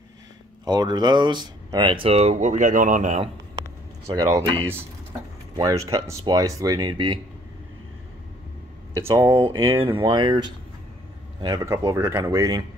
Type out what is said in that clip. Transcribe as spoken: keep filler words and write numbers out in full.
I'll order those. All right, so what we got going on now. So I got all these wires cut and spliced the way they need to be. It's all in and wired. I have a couple over here kind of waiting.